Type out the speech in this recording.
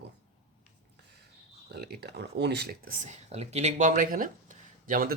তাহলে এটা আমরা 19 লিখতেছি। তাহলে কি লিখবো আমরা এখানে? যে আমাদের